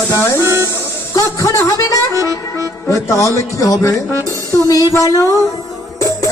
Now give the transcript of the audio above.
দেয়? কখনো হবে না। ওই তাহলে কি হবে? তুমি বলো।